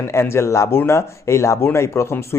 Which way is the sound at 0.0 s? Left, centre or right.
Left.